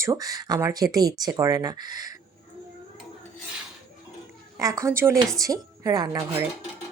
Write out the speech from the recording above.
আমার খেতে ইচ্ছে করে না। এখন চলে এসেছি রান্নাঘরে।